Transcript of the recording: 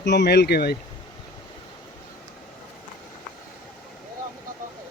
નો મેલ કહેવાય.